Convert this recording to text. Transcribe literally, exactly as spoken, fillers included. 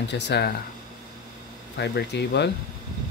Siya sa fiber cable.